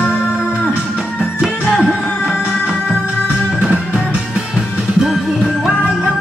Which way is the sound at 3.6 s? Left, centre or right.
Centre.